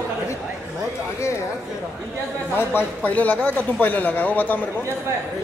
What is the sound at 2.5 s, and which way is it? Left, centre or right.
Speech, left.